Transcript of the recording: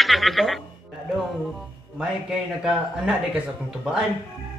Ito? Dong, may kay naka anak di ka sa akong tubaan.